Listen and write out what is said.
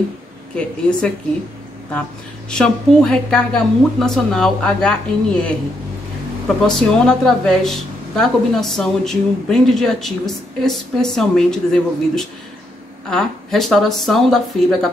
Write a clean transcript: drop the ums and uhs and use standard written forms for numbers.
Que é esse aqui, tá? Shampoo Recarga Multinacional HNR. Proporciona através da combinação de um blend de ativos especialmente desenvolvidos a restauração da fibra.